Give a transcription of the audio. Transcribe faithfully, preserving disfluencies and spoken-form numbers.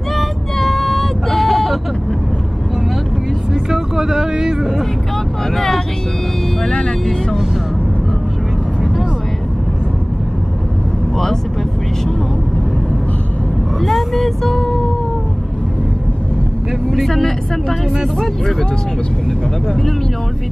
Remarque, oui, C'est quand qu'on arrive? C'est quand qu'on arrive? Voilà la descente. Ah ouais. Oh, c'est pas folichon, non? La maison. Mais vous voulez Ça me, ça me paraissait à droite? Oui, bah de toute façon, on va se promener par là-bas. Mais non, mais il a enlevé.